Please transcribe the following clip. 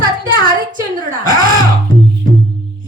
సత్య హరిశ్చంద్రుడా? ఆ!